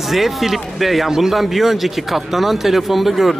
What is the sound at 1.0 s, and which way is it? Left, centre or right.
Speech, centre.